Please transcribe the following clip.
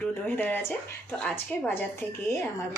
Weather আছে। তো আজকে বাজার থেকে আমার